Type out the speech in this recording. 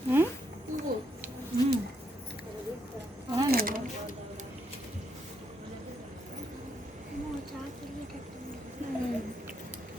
ఉమ్. అవును.